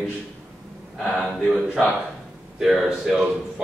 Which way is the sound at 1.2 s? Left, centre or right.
Centre.